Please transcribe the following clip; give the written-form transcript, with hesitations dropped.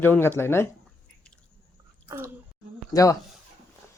जेवण घातलाय नाही? जेवा.